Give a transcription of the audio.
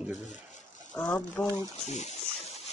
Обалдеть.